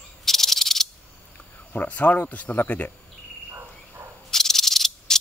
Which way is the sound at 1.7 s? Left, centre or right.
Left.